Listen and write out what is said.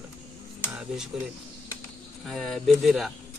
বিশেষ করে বেদেরা।